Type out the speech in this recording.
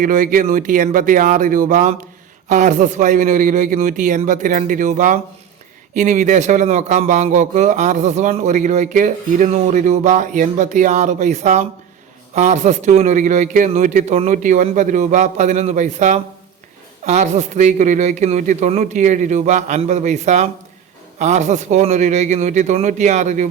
കിലോയ്ക്ക് 186 രൂപ. RSS 5-ന് ഒരു കിലോയ്ക്ക് 182 രൂപ. ഇനി വിദേശ വില നോക്കാം. ബാങ്കോക്ക് RSS 1 ഒരു കിലോയ്ക്ക് 200 രൂപ 86 പൈസ. RSS 2-ന് ഒരു കിലോയ്ക്ക് 199 രൂപ 11 പൈസ. RSS 3-ക്ക് ഒരു കിലോയ്ക്ക് 197 രൂപ 50 പൈസ. RSS 4-ന് ഒരു കിലോയ്ക്ക് 196 രൂപ.